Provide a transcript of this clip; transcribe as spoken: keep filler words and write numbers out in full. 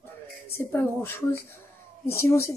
C'est pas grand chose. Mais sinon, c'est